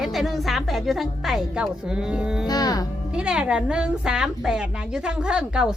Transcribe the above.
ห็นแต่138อยู่ทางใต้90 ค่ะ ที่แรกอะ138นะอยู่ทางเทิงเก้า